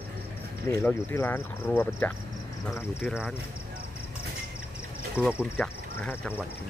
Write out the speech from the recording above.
นี่เราอยู่ที่ร้านครัวประจักษ์นะครับอยู่ที่ร้าน ครัวคุณจักรนะฮะจังหวัดชุม